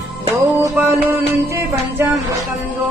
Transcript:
గోవు పాలు నుంచి పంచామృతం.